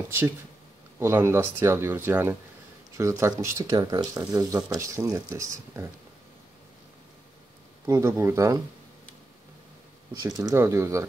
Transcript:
Çift olan lastiği alıyoruz. Yani şurada takmıştık ya arkadaşlar. Biraz uzaklaştırayım, netleşsin. Evet. Bunu da buradan bu şekilde alıyoruz.